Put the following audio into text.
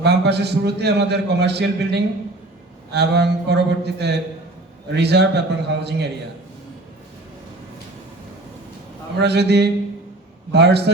বাম পাশে শুরুতে আমাদের কমার্শিয়াল বিল্ডিং এবং পরবর্তীতে রিজার্ভ এবং হাউজিং এরিয়া। আমরা যদি ভার্সা।